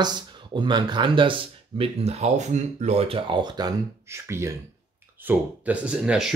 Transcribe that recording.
Und man kann das mit einem Haufen Leute auch dann spielen. So, das ist in der